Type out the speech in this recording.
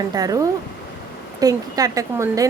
అంటారు. టెంకి కట్టక ముందే.